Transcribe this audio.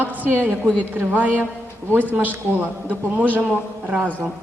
Акція, яку відкриває восьма школа. Допоможемо разом.